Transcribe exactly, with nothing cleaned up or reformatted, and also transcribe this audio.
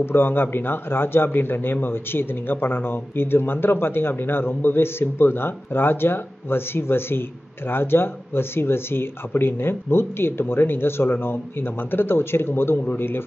கூப்பிடுவாங்க அப்படின்னா ராஜா அப்படின்ற நேமை வச்சு இது நீங்கள் பண்ணணும். இது மந்திரம் பார்த்தீங்க அப்படின்னா ரொம்பவே சிம்பிள் தான். ராஜா வசி வசி, ராஜா வசி வசி அப்படின்னு நூற்றி எட்டு முறை நீங்கள் சொல்லணும். இந்த மந்திரத்தை உச்சரிக்கும் போது உங்களுடைய லெஃப்ட்